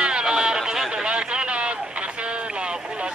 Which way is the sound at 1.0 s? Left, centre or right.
Right.